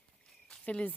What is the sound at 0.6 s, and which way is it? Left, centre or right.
Speech, left.